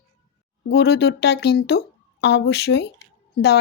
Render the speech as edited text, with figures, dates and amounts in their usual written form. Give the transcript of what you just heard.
গুঁড়ো দুধটা কিন্তু অবশ্যই দেওয়া।